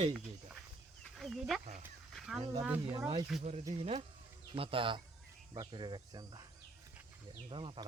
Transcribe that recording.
এই যে এটা। এই যে এটা। হ্যাঁ। এন্দা দেখি আইসি পরে দেখি না মাথা বাকুরে রাখছে এন্দা। এন্দা মাথা।